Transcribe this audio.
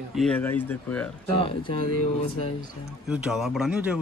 ये है गाइस, देखो यार, ये तो ज्यादा बड़ा नहीं हो जाएगा।